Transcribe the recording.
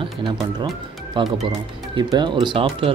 என்ன பண்ணுறோம், பார்க்க போகிறோம். இப்போ ஒரு சாஃப்ட்வேர்.